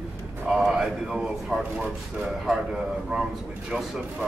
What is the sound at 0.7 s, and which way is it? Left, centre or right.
A man's voice, centre.